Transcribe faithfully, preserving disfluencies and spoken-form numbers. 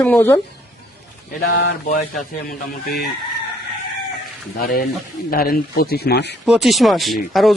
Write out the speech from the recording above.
এবং ওজন? এটার বয়স আছে মোটামুটি ধরেন ধরেন পঁচিশ মাস। পঁচিশ মাস। জি। আর।